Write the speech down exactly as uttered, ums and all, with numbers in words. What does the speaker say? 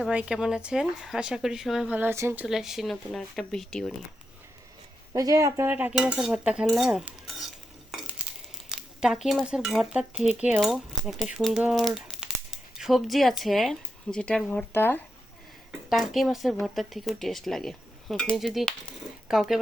সবাই কেমন আছেন? আশা করি সবাই ভালো আছেন। চলে আসছি নতুন একটা ভিডিও নিয়ে। ওই যে আপনারা টাকি মাছের ভর্তা খান না? টাকি মাছের ভর্তার থেকেও একটা সুন্দর সবজি আছে যেটার ভর্তা টাকি মাছের ভর্তার থেকেও টেস্ট লাগে। আপনি যদি কাউকে।